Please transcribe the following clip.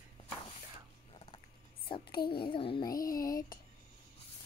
Something is on my head.